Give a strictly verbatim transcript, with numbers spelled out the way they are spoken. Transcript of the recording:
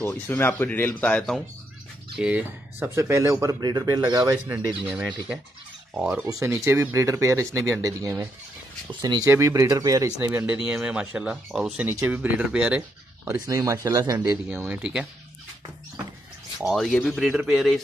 तो इसमें मैं आपको डिटेल बता देता हूँ कि सबसे पहले ऊपर ब्रीडर पेयर लगा हुआ है, इसने अंडे दिए हुए हैं, ठीक है। और उससे नीचे भी ब्रीडर पेयर, इसने भी अंडे दिए हुए हैं। उससे नीचे भी ब्रीडर पेयर, इसने भी अंडे दिए हुए हैं माशाल्लाह। और उससे नीचे भी ब्रीडर पेयर है और इसने भी माशाल्लाह से अंडे दिए हुए हैं, ठीक है। और ये भी ब्रीडर पेयर है।